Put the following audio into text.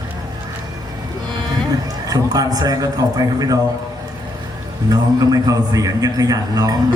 ชมการแสดงกันต่อไปครับพี่น้อง น้องก็ไม่เข้าเสียงยังขยันร้อง